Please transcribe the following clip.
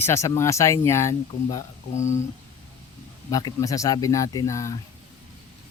Isa sa mga sign yan kung bakit masasabi natin na.